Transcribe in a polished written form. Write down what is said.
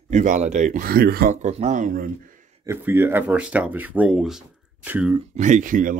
Invalidate my Rockcrok Mountain run if we ever establish rules to making a